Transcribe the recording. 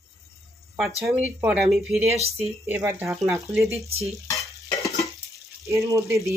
5-6 minute পর আমি ফিরে আসছি। এবার ঢাকনা খুলে দিচ্ছি। এর মধ্যে দিয়ে